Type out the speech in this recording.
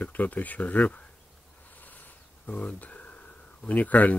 Кто-то еще жив. Вот. Уникальный.